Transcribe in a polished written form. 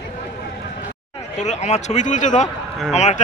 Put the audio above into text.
তোর আমার ছবি তুলছে তো আমার একটা।